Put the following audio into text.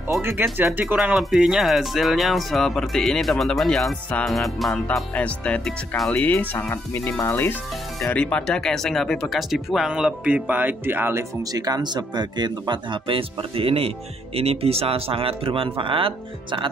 Oke guys, jadi kurang lebihnya hasilnya seperti ini teman-teman yang sangat mantap, estetik sekali, sangat minimalis. Daripada casing HP bekas dibuang, lebih baik dialihfungsikan sebagai tempat HP seperti ini. Ini bisa sangat bermanfaat saat.